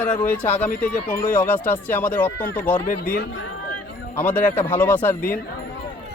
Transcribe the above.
রয়েছে, আগামীতে যে 15ই অগাস্ট আসছে, আমাদের অত্যন্ত গর্বের দিন, আমাদের একটা ভালোবাসার দিন।